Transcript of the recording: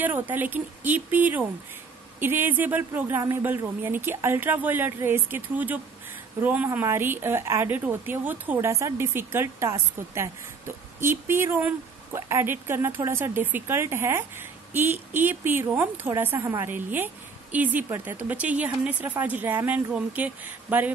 होता है, लेकिन EPROM, erasable programmable ROM, यानी कि अल्ट्रावायलेट रेज के थ्रू जो रोम हमारी एडिट होती है वो थोड़ा सा डिफिकल्ट टास्क होता है। तो ईपी रोम को एडिट करना थोड़ा सा डिफिकल्ट है, EEPROM थोड़ा सा हमारे लिए इजी पड़ता है। तो बच्चे ये हमने सिर्फ आज रैम एंड रोम के बारे में।